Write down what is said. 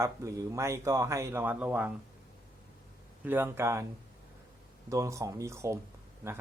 หรือไม่ก็ให้ระมัดระวัง เรื่องการ โดนของมีคมนะ